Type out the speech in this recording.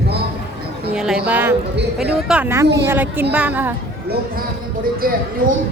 มีอะไรบ้าง ไปดูก่อนนะ มีอะไรกินบ้างนะคะ ลงทานบริแจกโยม